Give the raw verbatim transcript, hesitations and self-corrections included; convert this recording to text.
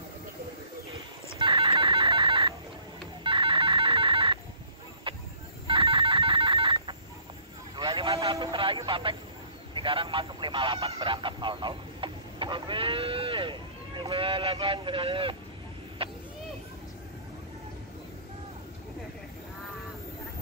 Dua lima satu Serayu Papek, Cikarang masuk lima delapan berangkat nol nol. Oke, lima delapan Serayu.